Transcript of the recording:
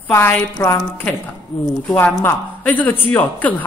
Five prong cap 五端帽。哎，这个 G 哦更好。